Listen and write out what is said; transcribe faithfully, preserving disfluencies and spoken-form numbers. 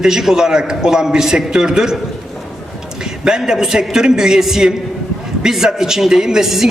Stratejik olarak olan bir sektördür. Ben de bu sektörün bir üyesiyim. Bizzat içindeyim ve sizin